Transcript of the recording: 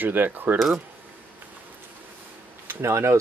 That critter. Now I know